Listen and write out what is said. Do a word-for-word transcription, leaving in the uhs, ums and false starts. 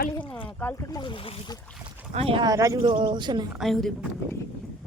છે ને કાલ કેટલા સુધી પૂગી હતી? અહીં આ રાજુડો છે ને, અહીં સુધી પૂગી હતી.